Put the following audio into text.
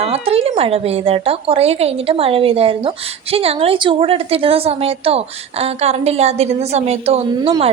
രാത്രിയിൽ മഴ പെയ്തു കേട്ടോ. കുറേ കഴിഞ്ഞിട്ട് മഴ പെയ്തായിരുന്നു. പക്ഷേ ഞങ്ങൾ ഈ ചൂടെടുത്തിരുന്ന സമയത്തോ കറണ്ടില്ലാതിരുന്ന സമയത്തോ ഒന്നും മഴ.